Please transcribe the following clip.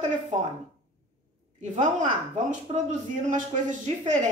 Telefone. E vamos lá, vamos produzir umas coisas diferentes.